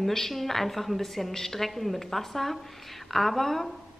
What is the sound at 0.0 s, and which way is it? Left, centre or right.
A woman's voice, centre.